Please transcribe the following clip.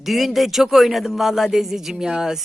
Düğünde çok oynadım vallahi teyzeciğim ya.